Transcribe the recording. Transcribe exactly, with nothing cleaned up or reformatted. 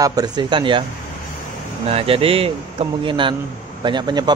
Bersihkan ya. Nah, jadi kemungkinan banyak penyebab.